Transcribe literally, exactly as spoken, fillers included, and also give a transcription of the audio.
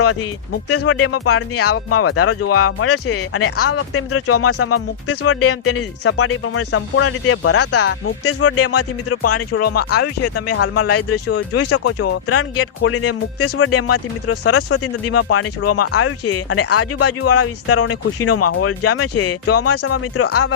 પડવાથી મુક્તેશ્વર ડેમમાં પાણીની આવકમાં વધારો જોવા મળ્યો છે. અને આ વખતે મિત્રો, ચોમાસામાં મુક્તેશ્વર ડેમ તેની સપાટી પ્રમાણે સંપૂર્ણ રીતે ભરાતા મુક્તેશ્વર ડેમમાંથી મિત્રો પાણી છોડવામાં આવ્યું છે. તમે હાલમાં લાઈવ દ્રશ્યો જોઈ શકો છો. ત્રણ ગેટ ખોલીને મુક્તેશ્વર ડેમમાંથી મિત્રો સરસ્વતી નદીમાં પાણી છોડવામાં આવ્યું છે અને આજુબાજુવાળા વિસ્તારોને ખુશીનો માહોલ જામે છે. ચોમાસામાં મિત્રો આ.